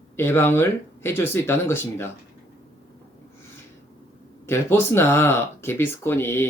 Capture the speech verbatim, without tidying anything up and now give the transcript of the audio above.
예방을 해줄 수 있다는 것입니다. 겔포스나 개비스콘이.